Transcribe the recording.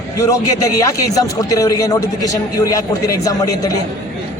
ಇವ್ರು ಯೋಗ್ಯತೆಗೆ ಯಾಕೆ ಎಕ್ಸಾಮ್ಸ್ ಕೊಡ್ತೀರಾ ಇವರಿಗೆ? ನೋಟಿಫಿಕೇಶನ್ ಇವ್ರಿಗೆ ಯಾಕೆ ಕೊಡ್ತೀರಾ ಎಕ್ಸಾಮ್ ಮಾಡಿ ಅಂತೇಳಿ?